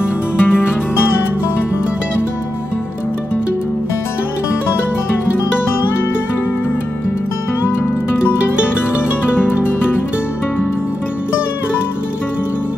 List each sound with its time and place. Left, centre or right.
0.0 s music: left